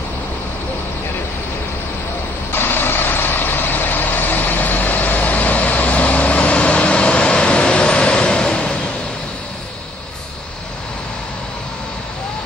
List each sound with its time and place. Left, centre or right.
2.5 s vehicle: left; by 8.7 s centre